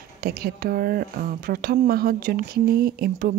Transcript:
তেখেতৰ প্ৰথম মাহত যোনখিনি ইম্প্ৰুভমেণ্ট।